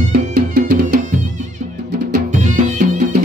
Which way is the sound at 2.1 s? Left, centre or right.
Right.